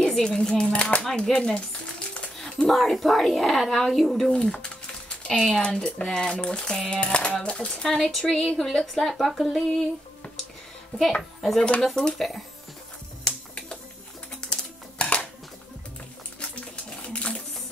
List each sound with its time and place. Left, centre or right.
0.0 s a woman's voice: centre
4.3 s a sound: centre
5.6 s a woman's voice: centre
7.9 s a woman's voice: centre
11.0 s a woman's voice: centre
13.2 s finger snapping: centre
14.4 s music: centre
15.0 s a sound: left
16.3 s a sound: left